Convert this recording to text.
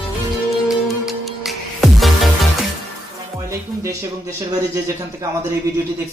আসসালামু আলাইকুম। দেশ এবং দেশের বাইরে যে যেখান থেকে আমাদের এই ভিডিওটি দেখছেন।